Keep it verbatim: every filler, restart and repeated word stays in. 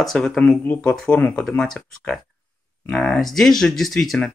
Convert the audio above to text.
В этом углу платформу поднимать, опускать. Здесь же действительно.